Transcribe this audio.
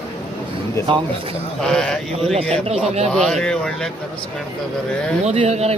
ಇವರಿಗೆ ಭಾರಿ ಒಳ್ಳೆ ಕನಸು ಕಾಣ್ತಾ ಇದಾರೆ. ಮೋದಿ ಸರ್ಕಾರ.